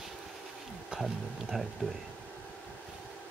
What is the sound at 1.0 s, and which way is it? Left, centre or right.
Speech, centre.